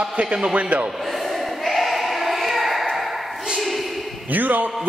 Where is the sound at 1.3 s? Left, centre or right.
Centre.